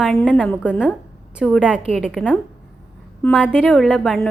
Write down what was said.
Bun നമുക്കൊന്ന് ചൂടാക്കിയെടുക്കണം. മധുരമുള്ള bun.